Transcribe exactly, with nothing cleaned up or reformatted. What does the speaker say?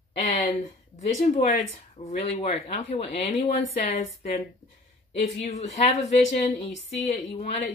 And vision boards really work. I don't care what anyone says. Then if you have a vision and you see it, you want it,